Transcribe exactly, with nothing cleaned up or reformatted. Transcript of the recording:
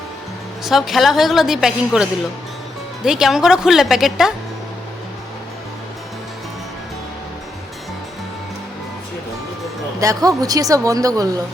সব খেলা হয়ে গেলো, দিয়ে প্যাকিং করে দিল। দেখি কেমন করে খুললে প্যাকেটটা। দেখো গুছিয়ে সব বন্ধ করলো।